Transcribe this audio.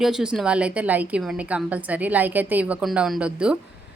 Video చూసిన వాళ్ళైతే like ఇవ్వండి కంపల్సరీ. లైక్ అయితే ఇవ్వకుండా ఉండొద్దు.